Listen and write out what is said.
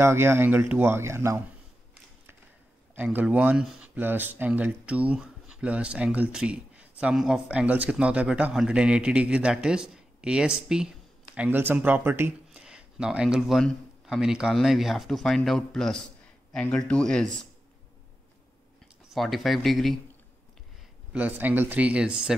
आ गया, angle 2 आ गया। Now angle 1 plus angle 2 plus angle 3, sum of angles कितना होता है बेटा? 180 degree, that is ASP, angle sum property. Now angle 1 हमें निकालना है, we have to find out, plus angle 2 is 45 degree plus angle 3 is